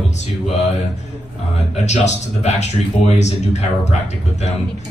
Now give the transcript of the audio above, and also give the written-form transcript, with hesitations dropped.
To adjust to the Backstreet Boys and do chiropractic with them.